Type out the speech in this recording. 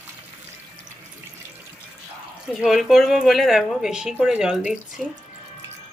ঝোল করবো বলে দেখো বেশি করে জল দিচ্ছি।